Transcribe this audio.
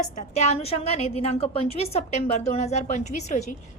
असतात. त्या अनुषंगाने दिनांक 25 सप्टेंबर 2025 रोजी.